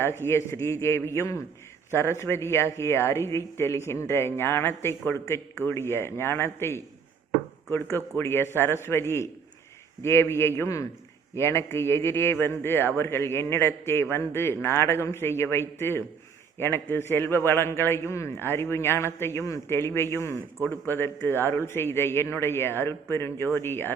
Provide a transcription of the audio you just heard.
ஆகிய ஸ்ரீதேவியும் சரஸ்வதியாகிய அறிவை தெளிகின்ற ஞானத்தை கொடுக்கக்கூடிய சரஸ்வதி தேவியையும் எனக்கு எதிரே வந்து அவர்கள் என்னிடத்தே வந்து நாடகம் செய்ய வைத்து எனக்கு செல்வ வளங்களையும் அறிவு ஞானத்தையும் தெளிவையும் கொடுப்பதற்கு அருள் செய்த என்னுடைய அருட்பெருஞ்சோதி.